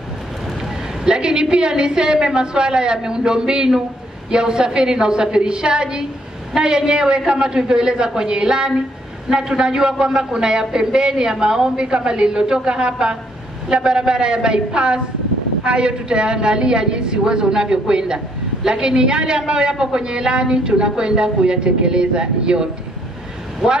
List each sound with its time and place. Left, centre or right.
1.0 s speech: right
23.6 s speech: centre